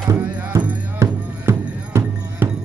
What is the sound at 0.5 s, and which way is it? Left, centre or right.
Music, right.